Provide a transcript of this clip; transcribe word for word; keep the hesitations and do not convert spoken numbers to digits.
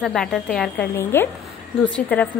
Batter तैयार कर लेंगे। दूसरी तरफ।